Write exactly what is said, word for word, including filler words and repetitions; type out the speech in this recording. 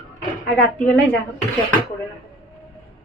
আর রাত্রিবেলায় যা হোক কিছু একটা করে নেবো।